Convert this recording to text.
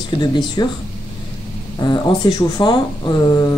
De blessure. En s'échauffant,